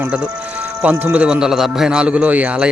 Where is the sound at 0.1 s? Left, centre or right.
Centre.